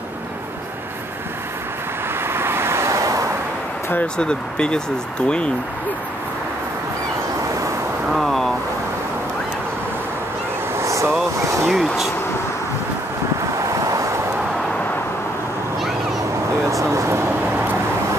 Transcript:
Tires are the biggest as Dwayne. Oh, so huge. Look at that sunset.